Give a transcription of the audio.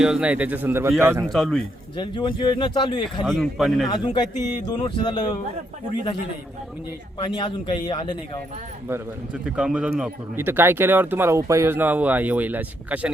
योजना आहे त्याच्या संदर्भात काय ती अजून सांगाल? चालू आहे. जलजीवनची योजना चालू आहे खाली. अजून पाणी नाही. अजून काय ती 2 वर्ष झालं पूर्वी झाली नाही, म्हणजे पाणी अजून काही आलं नाही गावामध्ये. बरं बरं त्यांचं ते कामच अजून अपूर्ण आहे. इथं काय केल्यावर तुम्हाला उपाययोजना हे होईल अशी कशाने?